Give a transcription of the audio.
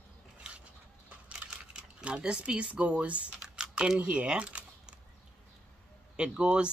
Now this piece goes in here. It goes